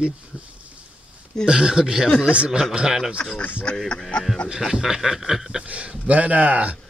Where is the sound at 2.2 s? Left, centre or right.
Right.